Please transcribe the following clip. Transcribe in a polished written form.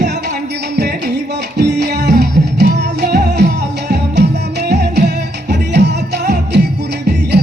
வாங்கி வந்தேன் நீ வப்பியா? ஆல ஆல மல மேல அடியா தாத்தி குருவி.